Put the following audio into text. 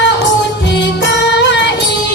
อุทิกา